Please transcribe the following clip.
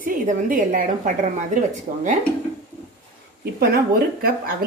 இதை வந்து எல்லா இடம் படுற மாதிரி வச்சுக்கோங்க. இப்போ நான் 1 கப் அவல்.